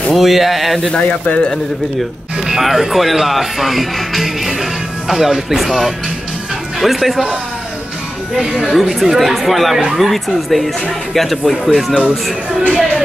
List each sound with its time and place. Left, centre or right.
0.1 s speech: centre
0.9 s speech: left
2.6 s speech: centre
8.4 s speech: centre
11.7 s speech: centre